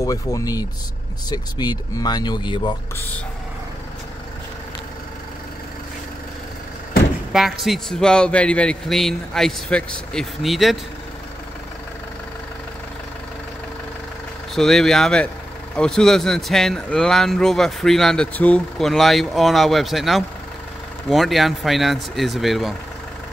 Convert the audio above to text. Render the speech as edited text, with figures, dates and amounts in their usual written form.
4x4 needs. 6-speed manual gearbox. Back seats as well, very, very clean. Isofix if needed. So there we have it. Our 2010 Land Rover Freelander 2 going live on our website now. Warranty and finance is available.